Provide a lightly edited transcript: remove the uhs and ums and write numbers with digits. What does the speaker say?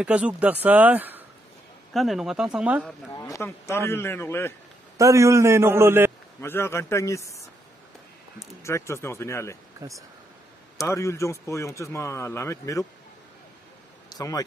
ཀ་ཟུག་དག་ས་ཀ་ནེ་ནོག་ང་ཏང་ཚང་མ། ང་ཏང་དར་ཡུལ་ནེ་ནོག་ལེ། དར་ཡུལ་ནེ་ནོག་ལོ་ལེ། ང་ཞ་གན་ཊ་2་ཊྲེག་ཅོས་ཏེ་ཡོངས་པིན་ཡ་ལེ། ཀ་ས། དར་ཡུལ་ལྗོངས་པོ་ཡོང་ཅེས་མ་ལ་མེད་མི་རུག། ཚང་མ།